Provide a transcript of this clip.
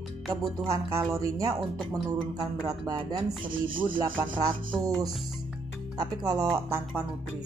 Kebutuhan kalorinya untuk menurunkan berat badan 1.800. Tapi kalau tanpa nutrisi